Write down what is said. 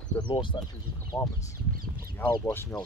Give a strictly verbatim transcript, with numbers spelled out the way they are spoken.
The law, statutes, and commandments of Yahweh Bashem.